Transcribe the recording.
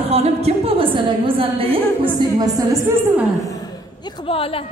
Xonim kim bo'lmasalar, go'zalligi, ko'z tegmasin, ismingiz nima? Iqbola.